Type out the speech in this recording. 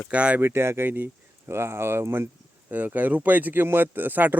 काय बेट्या काही नाही. काय रुपयाची किंमत 60.